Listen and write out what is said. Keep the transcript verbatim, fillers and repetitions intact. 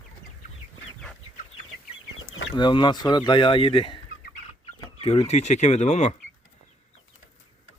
Ve ondan sonra dayağı yedi. Görüntüyü çekemedim ama.